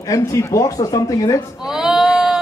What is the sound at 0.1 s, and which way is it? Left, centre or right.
Speech, left.